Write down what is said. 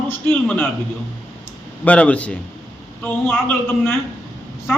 Steel મને આપી દો. બરાબર છે. તો હું આગળ તમને.